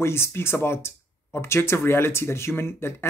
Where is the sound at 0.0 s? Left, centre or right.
Left.